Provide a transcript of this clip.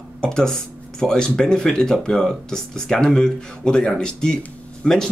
Ob das für Euch ein Benefit ist, ob ihr das gerne mögt oder eher nicht. Die Menschen,